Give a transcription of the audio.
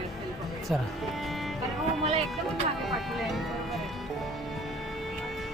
चला. अरे हो, मला एकदमच मागे पाठवलं. बरोबर आहे.